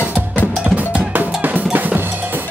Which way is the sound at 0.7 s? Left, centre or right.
Right.